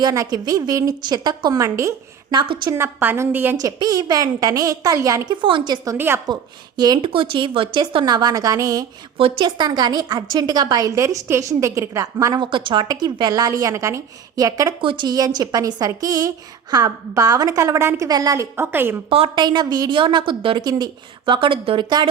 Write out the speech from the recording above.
నాకు ఇవ్వి, వీడిని చితక్కొమ్మండి, నాకు చిన్న పనుంది అని చెప్పి వెంటనే కళ్యాణ్కి ఫోన్ చేస్తుంది అప్పు. ఏంటి కూచి వచ్చేస్తున్నావా అనగానే, వచ్చేస్తాను కానీ అర్జెంటుగా బయలుదేరి స్టేషన్ దగ్గరికి రా, మనం ఒక చోటకి వెళ్ళాలి అనగానే, ఎక్కడ కూచి అని చెప్పనేసరికి, భావన కలవడానికి వెళ్ళాలి, ఒక ఇంపార్టెంట్ అయిన వీడియో నాకు దొరికింది, ఒకడు దొరికాడు.